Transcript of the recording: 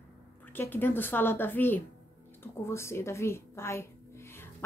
Porque aqui dentro fala, Davi, eu tô com você, Davi, vai.